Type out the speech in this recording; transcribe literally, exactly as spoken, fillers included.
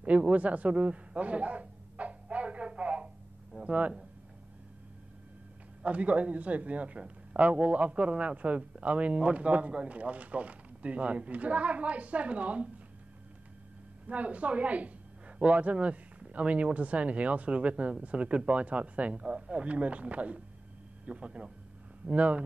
It was that sort of... That's That was a good part. Yeah, that's Right. Yeah. Have you got anything to say for the outro? Uh, well, I've got an outro. I mean, what, what Oh, 'cause I haven't got anything. I've just got D G Right. and P J. Could I have like seven on? No, sorry, eight. Well, I don't know if, I mean, you want to say anything. I've sort of written a sort of goodbye type thing. Uh, have you mentioned the fact you, you're fucking off? No.